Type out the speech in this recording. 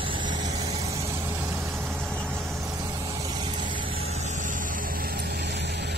(no speech)